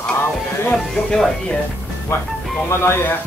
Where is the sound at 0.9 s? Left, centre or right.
Centre.